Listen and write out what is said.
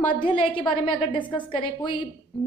मध्य लय के बारे में अगर डिस्कस करें, कोई